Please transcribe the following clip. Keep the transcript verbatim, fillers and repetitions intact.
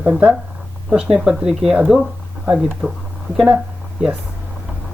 ಅಂತ ಪ್ರಶ್ನೆ ಪತ್ರಿಕೆ ಅದು ಆಗಿತ್ತು, ಓಕೆನಾ? ಎಸ್.